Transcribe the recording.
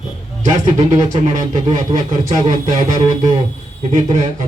ಜಾಸ್ತಿ ದುಂದು ವೆಚ್ಚ ಮಾಡುವಂಥದ್ದು ಅಥವಾ ಖರ್ಚಾಗುವಂಥ ಯಾವ್ದಾದ್ರು ಒಂದು ಇದಿದ್ರೆ.